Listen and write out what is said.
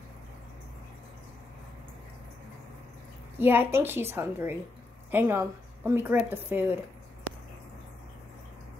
Yeah, I think she's hungry. Hang on, let me grab the food.